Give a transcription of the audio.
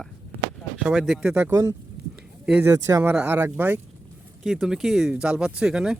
সবাই দেখতে থাকুন। এই যে হচ্ছে আমার আর এক ভাই। কি তুমি কি জাল পাচ্ছ এখানে?